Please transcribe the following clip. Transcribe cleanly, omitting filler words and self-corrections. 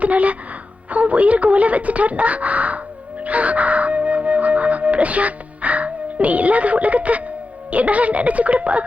உன் உயிருக்கு உல வச்சுட்டாருனா, பிரசாந்த், நீ இல்லாத உலகத்தை என்னால நினைச்சு கூட பார்க்க.